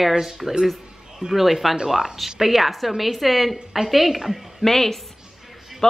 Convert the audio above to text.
It was really fun to watch. But yeah, so Mason, I think Mace,